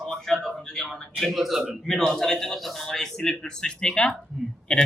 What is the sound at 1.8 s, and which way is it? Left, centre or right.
A man's voice, centre.